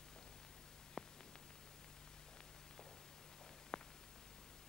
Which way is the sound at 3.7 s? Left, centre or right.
Centre.